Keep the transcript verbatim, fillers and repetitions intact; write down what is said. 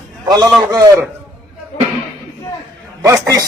चला लवकर. पस्तीस.